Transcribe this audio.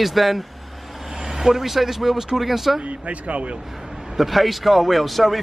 Is then, what did we say this wheel was called again, sir? The Pacecar wheel. The Pacecar wheel. So we've